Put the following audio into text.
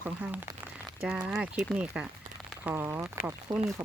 ของเฮา จ้าคลิปนี้ก็ขอขอบคุณ